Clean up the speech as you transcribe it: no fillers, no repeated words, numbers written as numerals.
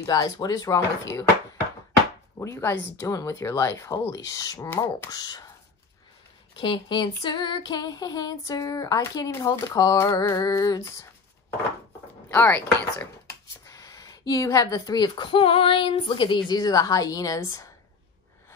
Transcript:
You guys, what is wrong with you? What are you guys doing with your life? Holy smokes. Cancer, Cancer. I can't even hold the cards. All right, Cancer. You have the Three of Coins. Look at these. These are the hyenas.